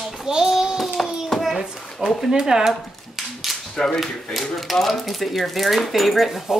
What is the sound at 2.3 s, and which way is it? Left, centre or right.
Speech, centre.